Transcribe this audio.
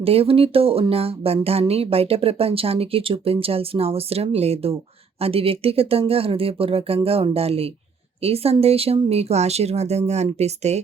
దేవునితో ఉన్న బంధాన్ని బయట ప్రపంచానికి చూపించాల్సిన అవసరం లేదు. అది వ్యక్తిగతంగా, హృదయపూర్వకంగా ఉండాలి. ఈ సందేశం మీకు ఆశీర్వాదంగా అనిపిస్తే.